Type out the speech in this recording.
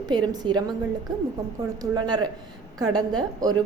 பெரும் சிரமங்களுக்கு முகம் கொடுத்துள்ளனர். கடந்த ஒரு